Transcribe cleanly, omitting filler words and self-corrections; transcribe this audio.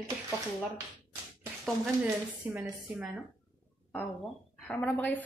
كيحطوا في الأرض، كيحطوهم غير من السيمانة للسيمانه. ها هو حرام راه بغا.